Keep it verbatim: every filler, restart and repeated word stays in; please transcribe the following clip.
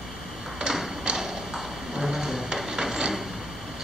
Where am I going?